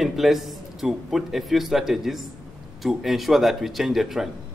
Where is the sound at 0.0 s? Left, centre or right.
Centre.